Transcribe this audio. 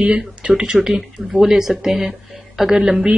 है छोटी छोटी, वो ले सकते हैं। अगर लंबी।